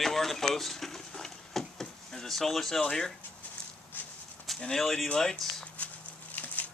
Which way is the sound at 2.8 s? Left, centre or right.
Centre.